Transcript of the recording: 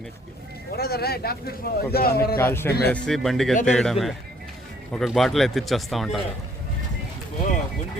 ఒక్కొక్కదానికి calcium వేసి బండికి ఎత్తేయడమే. ఒక్కొక్క బాటిల్ ఎత్తిచ్చేస్తూ ఉంటారు.